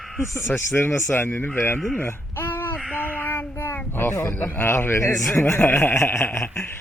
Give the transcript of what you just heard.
Saçları nasıl annenin, beğendin mi? Evet, beğendim. Aferin, aferin sana.